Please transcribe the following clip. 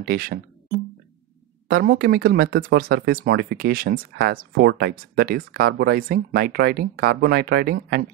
Thermochemical methods for surface modifications has four types, that is carburizing, nitriding, carbonitriding and